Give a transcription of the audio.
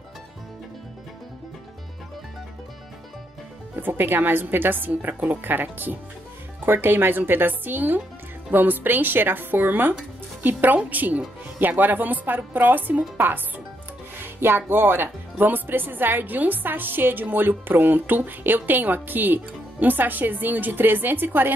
Eu vou pegar mais um pedacinho pra colocar aqui. Cortei mais um pedacinho, vamos preencher a forma e prontinho. E agora vamos para o próximo passo. E agora, vamos precisar de um sachê de molho pronto. Eu tenho aqui um sachêzinho de 340